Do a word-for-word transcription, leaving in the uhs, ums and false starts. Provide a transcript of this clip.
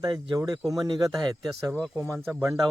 जेवढे कोमं निघत आहेत त्या सर्व कोमांचा बंडा.